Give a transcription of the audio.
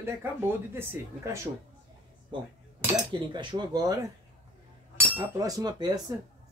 Ele acabou de descer, encaixou. Bom, já que ele encaixou agora, a próxima peça.